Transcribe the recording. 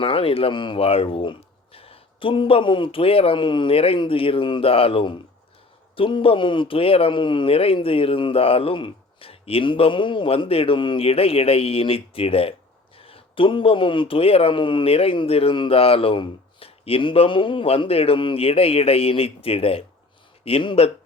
நானிலம் வாழ்வோம். துன்பமும் துயரமும் நிறைந்து இருந்தாலும், துன்பமும் துயரமும் நிறைந்து இருந்தாலும் இன்பமும் வந்திடும் இடையிடை இனித்திட. துன்பமும் துயரமும் நிறைந்திருந்தாலும் இன்பமும் வந்திடும் இடையிடை இனித்திட. இன்பத்.